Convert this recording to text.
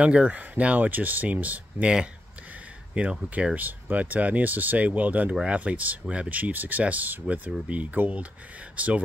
Younger. Now it just seems, nah, you know, who cares? But needless to say, well done to our athletes who have achieved success, whether it be gold, silver,